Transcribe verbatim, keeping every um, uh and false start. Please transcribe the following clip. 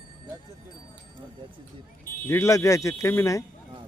दीडला द्यायचे, कमी नाही.